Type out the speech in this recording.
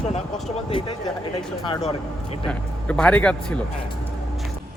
না, কষ্ট বলতে এটাই যে এটা একটু হার্ড ওয়ার্ক এটা। হ্যাঁ, একটু ভারী কাজ ছিল। হ্যাঁ।